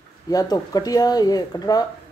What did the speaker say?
या तो कटिया ये कटरा।